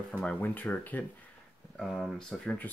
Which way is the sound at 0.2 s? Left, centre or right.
Left.